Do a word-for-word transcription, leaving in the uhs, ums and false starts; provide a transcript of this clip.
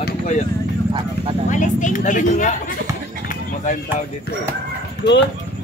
Ano kaya? Walis ting-ting. Sabi ko nga. Kumakain tao dito eh. Doon.